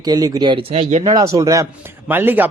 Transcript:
கேள்விக்குறியாயிடுச்சுங்க. என்னடா சொல்ற, மல்லிகா?